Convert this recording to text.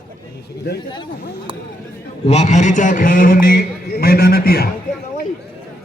वाखारीच्या खेळाडूंनी मैदानात या.